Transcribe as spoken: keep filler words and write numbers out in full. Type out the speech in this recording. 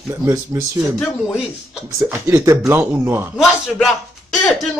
Mais, monsieur, c'était Moïse. Il était blanc ou noir? Noir sur blanc. Il était noir.